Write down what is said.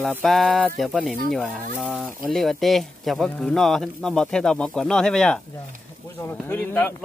Los pab cov poj niam me nyuam los ua liaj ua teb, cog pob kws noj, noj mov thiaj tau mov kuam noj thiab puas yog?